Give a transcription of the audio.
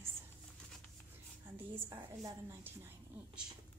And these are $11.99 each.